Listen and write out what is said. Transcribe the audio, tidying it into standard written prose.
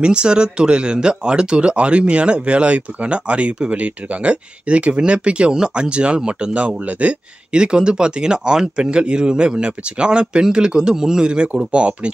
மின்சாரத்துறையிலிருந்து அடுத்து ஒரு அருமையான வேலைவாய்ப்புக்கான அறிவிப்பு வெளியிட்டிருக்காங்க. இதுக்கு விண்ணப்பிக்க இன்னும் 5 நாள் மட்டும்தான் உள்ளது. இதுக்கு வந்து பார்த்தீங்கன்னா ஆண் பெண்கள் இருவருமே விண்ணப்பிச்சுக்கலாம். ஆனால் பெண்களுக்கு வந்து முன்னுரிமை கொடுப்போம் அப்படின்னு.